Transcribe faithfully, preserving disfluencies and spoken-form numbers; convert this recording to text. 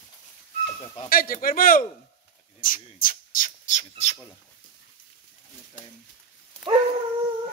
¡Eche, cuervo! Aquí siempre viven. En esta escuela.